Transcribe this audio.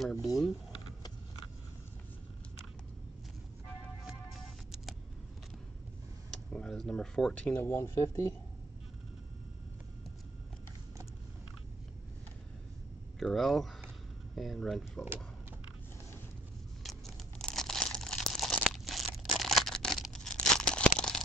Blue. That is number 14 of 150. Gurrell and Renfro.